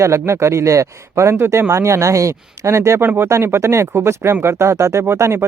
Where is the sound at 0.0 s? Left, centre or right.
Right.